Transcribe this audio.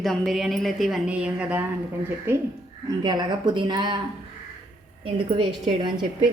దమ్ బిర్యానీలు అయితే ఇవన్నీ వేయం కదా, అందుకని చెప్పి ఇంకెలాగా పుదీనా ఎందుకు వేస్ట్ చేయడం అని చెప్పి.